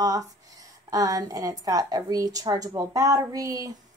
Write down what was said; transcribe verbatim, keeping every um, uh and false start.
Off, um, and it's got a rechargeable battery.